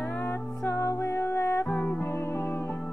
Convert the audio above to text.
That's all we'll ever need.